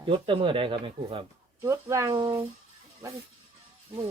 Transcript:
จุดแต่เมื่อใดครับแม่ครูครับ จุดวาง วัน มือ